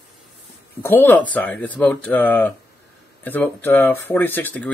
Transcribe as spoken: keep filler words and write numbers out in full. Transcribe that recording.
Cold outside. It's about uh, it's about uh, forty-six degrees.